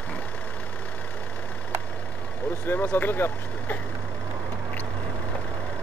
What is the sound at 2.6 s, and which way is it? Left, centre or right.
Speech, left.